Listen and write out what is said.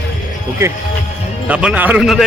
Okay, आपण अरुणोदय.